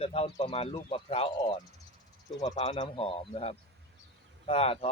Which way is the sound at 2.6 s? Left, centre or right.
Left.